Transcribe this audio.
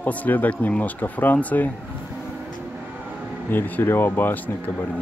Напоследок немножко Франции. Эйфелева башня, Кабардино.